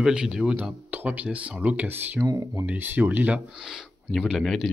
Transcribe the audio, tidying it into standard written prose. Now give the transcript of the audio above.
Nouvelle vidéo d'un 3 pièces en location. On est ici au Lilas, au niveau de la mairie des